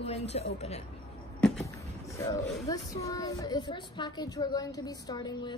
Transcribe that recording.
Going to open it. So this one is the first package we're going to be starting with.